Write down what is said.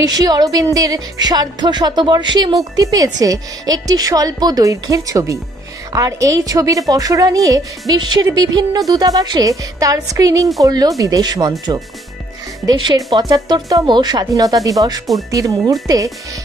ঋষি অরবিন্দের সার্ধ শতবর্ষে মুক্তি পেয়েছে একটি স্বল্প দৈর্ঘ্যের ছবি। আর এই ছবির পসরা নিয়ে বিশ্বের বিভিন্ন দূতাবাসে তার স্ক্রিনিং করল বিদেশ মন্ত্রক। দেশের ৭৫তম স্বাধীনতা দিবস পূর্তির মুহূর্তে।